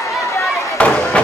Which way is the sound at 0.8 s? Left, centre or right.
Centre.